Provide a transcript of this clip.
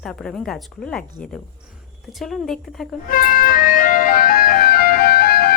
তারপর আমি গাছগুলো লাগিয়ে দেবো। তো চলুন দেখতে থাকুন।